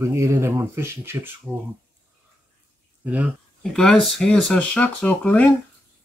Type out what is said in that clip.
Been eating them on fish and chips form, you know. Hey guys, here's our sharks all clean.